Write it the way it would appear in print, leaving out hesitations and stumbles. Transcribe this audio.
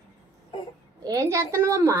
ఏం చేస్తున్నావమ్మా?